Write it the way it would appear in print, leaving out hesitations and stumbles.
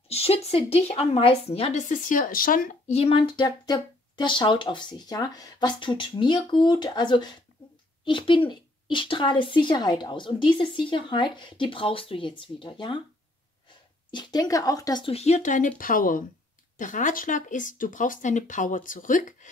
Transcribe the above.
Schütze dich am meisten, ja. Das ist hier schon jemand, der schaut auf sich, ja. Was tut mir gut? Also ich strahle Sicherheit aus. Und diese Sicherheit, die brauchst du jetzt wieder, ja. Ich denke auch, dass du hier deine Power, der Ratschlag ist, du brauchst deine Power zurück.